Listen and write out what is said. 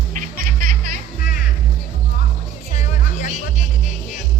ใช่ว่าเทียน